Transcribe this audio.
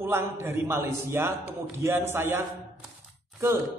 Pulang dari Malaysia, kemudian saya ke